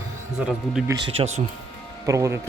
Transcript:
Зараз буду більше часу проводити.